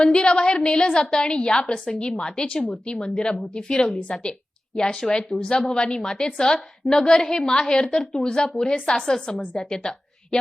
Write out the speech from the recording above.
मंदिराबाहेर नेलं जातं आणि या प्रसंगी मातेची मूर्ती मंदिराभोवती फिरवली जाते. याशिवाय तुळजाभवानी मातेचं नगर हे माहेर तर तुळजापूर हे सासर समजण्यात येतं. या.